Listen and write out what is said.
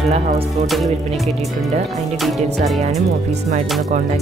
House പ്ലോട്ടുകൾ വിൽപ്പനയ്ക്ക് ഇട്ടിട്ടുണ്ട്. അതിന്റെ ഡീറ്റെയിൽസ് അറിയാനും ഓഫീസുമായിട്ടൊന്ന് കോൺടാക്ട്.